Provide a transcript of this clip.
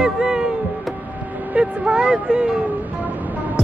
Rising. It's rising.